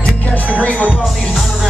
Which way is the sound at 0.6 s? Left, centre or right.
Left.